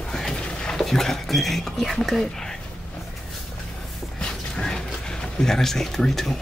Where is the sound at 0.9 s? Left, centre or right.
Centre.